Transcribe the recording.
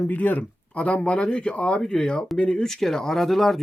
Biliyorum. Adam bana diyor ki abi diyor ya beni 3 kere aradılar diyor.